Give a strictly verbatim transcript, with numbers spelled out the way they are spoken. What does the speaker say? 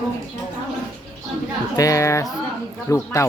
แต่ลูกเต้า